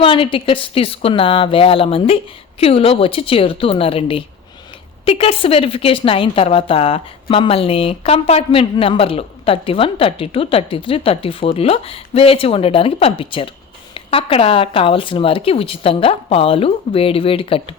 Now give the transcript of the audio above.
వాణి tickets తీసుకున్న వేల మంది క్యూలో వచ్చి చేరుతూ ఉన్నారండి. టికెట్స్ వెరిఫికేషన్ అయిన తర్వాత మమ్మల్ని కంపార్ట్మెంట్ నెంబర్లు 31, 32, 33, 34లో వేచి ఉండడానికి పంపించారు. అక్కడ కావలసిన వారికి ఉచితంగా పాలు, వేడివేడి కట్టు.